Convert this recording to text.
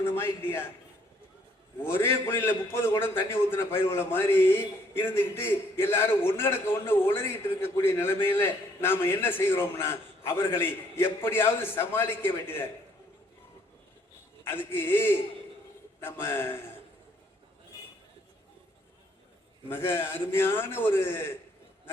இல்லையா? ஒரே குழியில 30 குடம் தண்ணி ஊத்துன பயிர்களை மாதிரி இருந்துக்கிட்டு எல்லாரும் ஒன்று கிடக்க ஒன்று உளறிக்கிட்டு இருக்கக்கூடிய நிலைமையில நாம என்ன செய்கிறோம்னா அவர்களை எப்படியாவது சமாளிக்க வேண்டியதா இருக்கு. அதுக்கு நம்ம மிக அருமையான ஒரு